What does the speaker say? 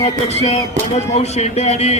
अध्यक्ष मनोज भाऊ शेंडे आणि.